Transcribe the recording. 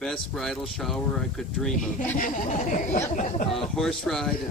Best bridal shower I could dream of. Horse ride.